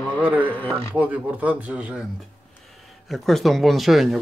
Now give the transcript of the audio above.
Magari un po' di portanza si sente. E questo è un buon segno.